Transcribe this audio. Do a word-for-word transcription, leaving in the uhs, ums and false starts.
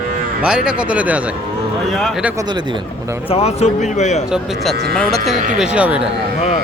ভাই, এটা কত হলে দেওয়া যায়? এটা কত হলে দিবেন মোটামুটি? চাওয়া চব্বিশ ভাইয়া। চব্বিশ চাচ্ছেন, মানে ওটার থেকে একটু বেশি হবে এটা। হ্যাঁ।